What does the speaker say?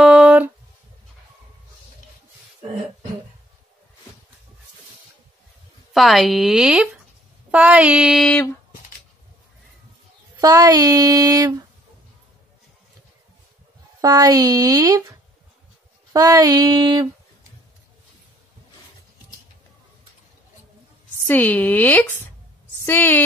5 5 5 5 5 6 6.